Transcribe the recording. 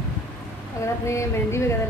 अगर आपने मेहंदी वगैरह।